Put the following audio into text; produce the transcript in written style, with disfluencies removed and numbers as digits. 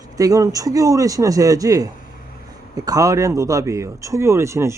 근데 이거는 초겨울에 신으셔야지 가을엔 노답이에요. 초겨울에 신으시고.